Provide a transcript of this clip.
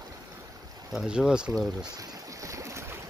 تعجب از خدا برسه.